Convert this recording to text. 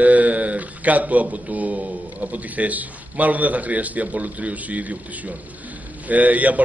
Κάτω από τη θέση. Μάλλον δεν θα χρειαστεί απολωτρίωση ιδιοκτησιών. Η